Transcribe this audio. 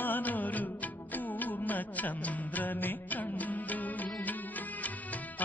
ഞാനൊരു പൂർണ്ണചന്ദ്രനെ കണ്ടു.